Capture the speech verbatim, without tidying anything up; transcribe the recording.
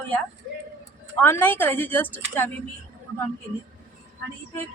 या. ऑन नाही करायची, जस्ट चावी मी ऑन केली आणि इथे.